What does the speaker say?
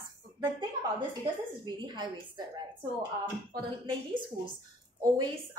The thing about this, because this is really high-waisted, right? So for the ladies who's always